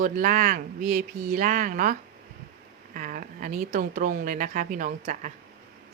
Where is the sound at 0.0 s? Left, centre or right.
Right.